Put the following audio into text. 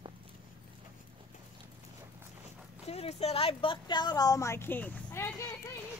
Tudor said I bucked out all my kinks. I was gonna say, you